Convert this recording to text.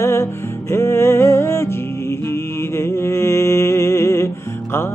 Эдьиийгэ.